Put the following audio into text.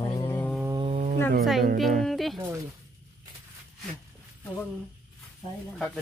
ນ້ຳໃສຕິ່ງຕິ. ໂດຍ ເອົາເບິ່ງໃສແລ້ວ. ຄັກ.